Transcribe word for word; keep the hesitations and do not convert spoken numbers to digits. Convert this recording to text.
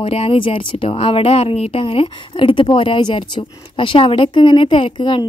പോരാന്ന് വിചാരിച്ചിട്ടോ അവിടെ ഇറങ്ങിയിട്ട് അങ്ങനെ എടുത്ത് പോരാ വിചാരിച്ചു. പക്ഷെ അവിടെയൊക്കെ ഇങ്ങനെ തിരക്ക് കണ്ടു.